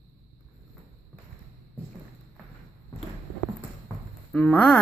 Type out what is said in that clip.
Mine.